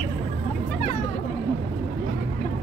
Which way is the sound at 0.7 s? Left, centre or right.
Left.